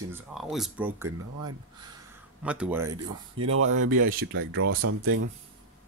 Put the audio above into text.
Always broken. No matter what I do. You know what? Maybe I should like draw something.